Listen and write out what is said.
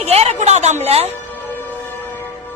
ஏறக்கூடாதாம்ல.